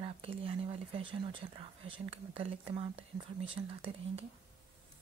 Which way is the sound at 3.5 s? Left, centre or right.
Right.